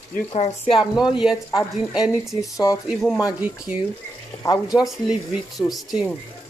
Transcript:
You can see I'm not yet adding anything salt, even Maggi cube. I will just leave it to steam.